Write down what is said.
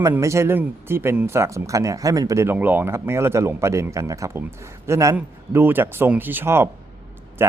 มันไม่ใช่เรื่องที่เป็นสลักสำคัญเนี่ยให้มันประเด็นรองๆนะครับไม่งั้นเราจะหลงประเด็นกันนะครับผมเพราะฉะนั้นดูจากทรงที่ชอบ